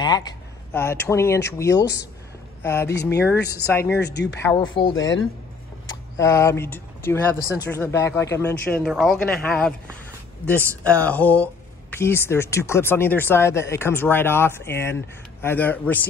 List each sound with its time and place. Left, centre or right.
0.0 s speech: centre
2.9 s speech: left
3.5 s speech: centre
4.0 s speech: left
4.4 s speech: centre
4.9 s speech: left
6.1 s speech: centre